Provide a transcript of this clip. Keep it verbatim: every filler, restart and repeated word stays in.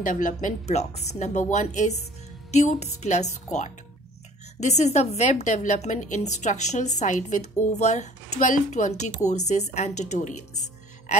Development blocks. Number one is Tuts Plus Code. This is the web development instructional site with over twelve twenty courses and tutorials.